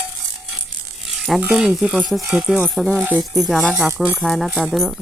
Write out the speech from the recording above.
একদম easy process, খেতে অসাধারণ টেস্টি। যারা কাঁকরোল খায় না তাদেরও।